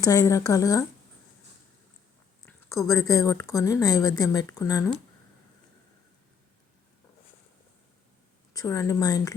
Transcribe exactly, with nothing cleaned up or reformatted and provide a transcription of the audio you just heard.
ఐదు రకాలుగా కొబ్బరికాయ కొట్టుకొని నైవేద్యం పెట్టుకున్నాను. చూడండి, మా ఇంట్లో.